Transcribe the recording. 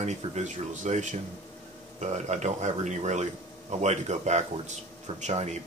For visualization, but I don't have any really a way to go backwards from Shiny.